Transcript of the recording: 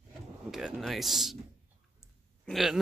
Got nice.